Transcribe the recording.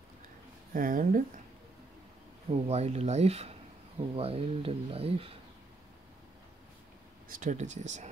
And wildlife strategies.